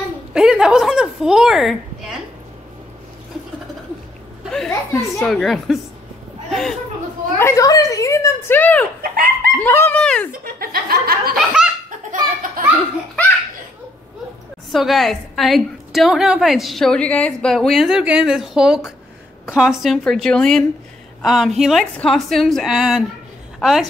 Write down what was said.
Aiden, that was on the floor. And? That's so gross. I got this one from the floor. My daughter's eating them too. Mamas. So guys, I don't know if I showed you guys, but we ended up getting this Hulk costume for Julian. He likes costumes and I like